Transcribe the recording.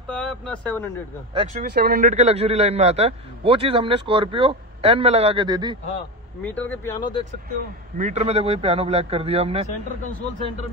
है अपना 700 का। XUV 700 के लग्जरी लाइन में आता है। वो चीज हमने स्कॉर्पियो एन में लगा के दे दी। हाँ, मीटर के पियानो देख सकते हो। मीटर में देखो ये पियानो ब्लैक कर दिया हमने। Centre console, centre.